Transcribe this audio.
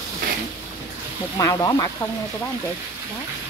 Một màu đỏ mặt không nha cô bác anh chị. Đó.